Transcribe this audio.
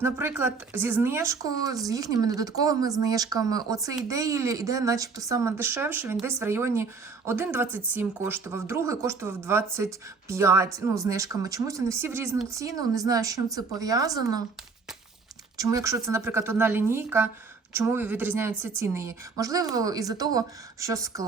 Наприклад, зі знижкою, з їхніми додатковими знижками, оцей Daily йде начебто саме дешевше, він десь в районі 1,27 коштував, другий коштував 25, ну, знижками. Чомусь вони всі в різну ціну, не знаю, з чим це пов'язано. Чому, якщо це, наприклад, одна лінійка, чому відрізняються ціни її? Можливо, із-за того, що склад.